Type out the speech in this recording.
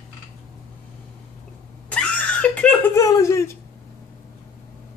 A cara dela, gente.